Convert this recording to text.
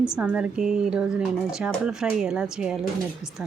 అందరికీ ఈరోజు నేను చేపల ఫ్రై ఎలా చేయాలో నేర్పిస్తాను.